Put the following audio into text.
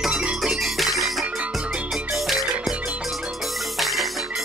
(no speech)